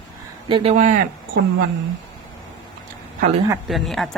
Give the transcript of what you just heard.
เรียกได้ว่าคนวัน พฤหัสเดือนนี้อาจจะ